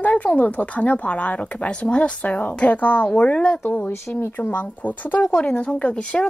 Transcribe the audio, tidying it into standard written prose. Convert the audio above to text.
달 정도 더 다녀봐라 이렇게 말씀하셨어요. 제가 원래도 의심이 좀 많고 투덜거리는 성격이 싫었.